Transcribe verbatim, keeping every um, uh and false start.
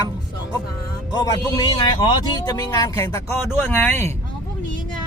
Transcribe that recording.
สอง ก็ สาม ก็วันพรุ่งนี้ไง อ๋อที่จะมีงานแข่งตะกร้อด้วยไง อ๋อพรุ่งนี้ไง